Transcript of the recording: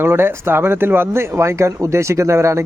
ഞങ്ങളുടെ സ്ഥാപനത്തിൽ വന്ന് വാങ്ങിക്കാൻ ഉദ്ദേശിക്കുന്നവരാണെങ്കിൽ.